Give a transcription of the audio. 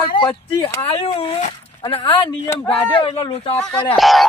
25 આવ્યું અને આ નિયમ ગાઢ્યો એટલે લોચા પડ્યા.